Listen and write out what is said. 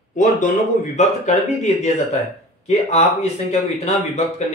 और दोनों को विभक्त कर भी दे दिया जाता है कि आप इस संख्या को इतना विभक्त करने।